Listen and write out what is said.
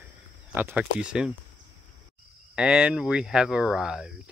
I'll talk to you soon. And we have arrived.